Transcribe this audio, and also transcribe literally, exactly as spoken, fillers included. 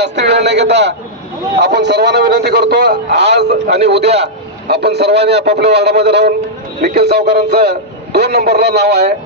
जास्ती वेळ न घेता आपण सर्वांना विनंती करतो, आज आणि उद्या आपण सर्वांनी आपापल्या वार्डामध्ये राहून निखिल सावकारांचं दोन नंबरला नाव आहे.